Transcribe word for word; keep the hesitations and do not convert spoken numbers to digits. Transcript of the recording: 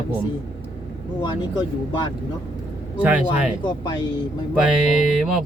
ผม เมื่อวานนี้ก็อยู่บ้านอยู่เนาะ ใช่ เมื่อวานนี้ก็ไปไม่ ไปมอบ